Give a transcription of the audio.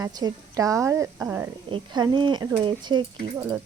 আছে ডাল, আর এখানে রয়েছে কি বলো।